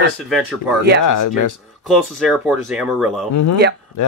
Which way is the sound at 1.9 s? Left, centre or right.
Centre.